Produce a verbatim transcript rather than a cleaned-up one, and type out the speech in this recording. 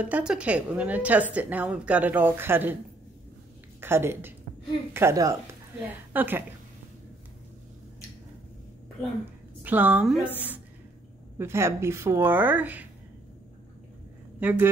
But that's okay. We're gonna test it now. We've got it all cutted, cutted, cut up. Yeah. Okay. Plum. Plums. Plum. We've had before. They're good.